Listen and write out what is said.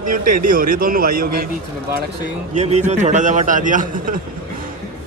टेढ़ी हो रही है दोनों भाइयों की। बीच में बालक सही हूँ, ये बीच में थोड़ा सा बटा दिया।